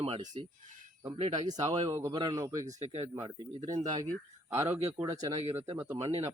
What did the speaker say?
ಮಾಡಿಸಿ ಕಂಪ್ಲೀಟ್ ಆಗಿ ಸಾವಯವ ಗೊಬ್ಬರವನ್ನು ಉಪಯೋಗಿಸಲಿಕ್ಕೆ ಇದು ಮಾಡ್ತೀವಿ. ಇದರಿಂದಾಗಿ ಆರೋಗ್ಯ ಕೂಡ ಚೆನ್ನಾಗಿರುತ್ತೆ ಮತ್ತು ಮಣ್ಣಿನ.